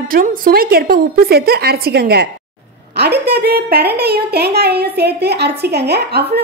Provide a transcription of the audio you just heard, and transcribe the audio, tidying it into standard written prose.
மற்றும் சுவைக்கேற்ப உப்பு சேர்த்து அரைச்சிக்கங்க. அடுத்தது பிரண்டையும் தேங்காயையும் சேர்த்து அரைச்சிக்கங்க. அவ்வளோ.